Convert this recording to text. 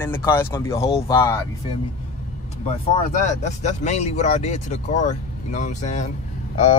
In the car, it's gonna be a whole vibe, you feel me? But as far as that, that's mainly what I did to the car, you know what I'm saying?